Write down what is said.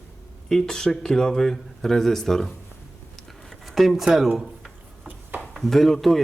I 3-kilowy rezystor. W tym celu wylutuję.